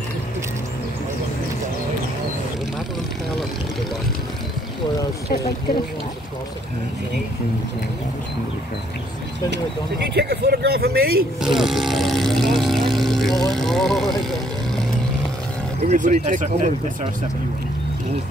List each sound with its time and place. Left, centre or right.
10.0 s speech: right
11.4 s speech: centre
15.8 s speech: right